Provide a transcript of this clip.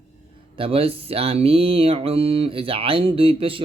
তারপরে সামিউম, এই যে আইন দুই পেশ।